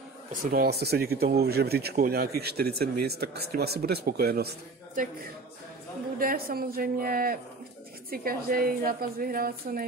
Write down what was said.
Posunula jste se díky tomu v žebříčku o nějakých 40 míst, tak s tím asi bude spokojenost. Tak bude, samozřejmě, chci každý zápas vyhrávat co.